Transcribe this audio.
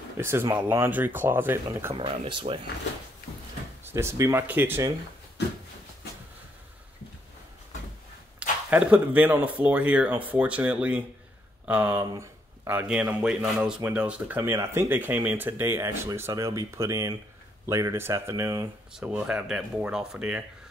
This is my laundry closet. Let me come around this way. So this will be my kitchen. Had to put the vent on the floor here, unfortunately. Again, I'm waiting on those windows to come in. I think they came in today, actually, so they'll be put in later this afternoon. So we'll have that board off of there.